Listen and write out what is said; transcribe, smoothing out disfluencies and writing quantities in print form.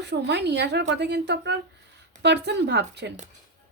সময় নিয়ে আসার কথা কিন্তু আপনার পার্সন ভাবছেন।